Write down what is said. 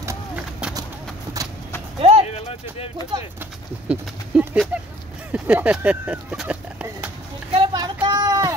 ఇక్కడ పడతా.